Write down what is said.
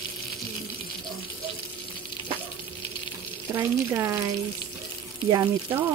Try nyo guys. Yummy to.